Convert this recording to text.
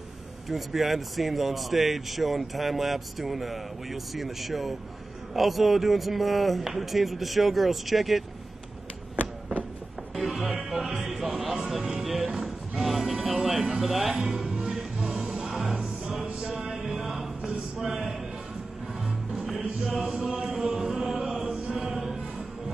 Doing some behind the scenes on stage, showing time lapse, doing what you'll see in the show. Also doing some routines with the showgirls. Check it. Focuses on us like you did in LA. Remember that? Sunshine up to spread. It's just like a.